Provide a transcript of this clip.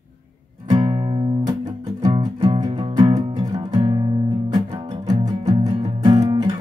(no speech)